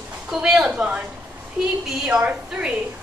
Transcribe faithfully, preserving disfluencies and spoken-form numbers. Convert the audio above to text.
Covalent bond, P B R three.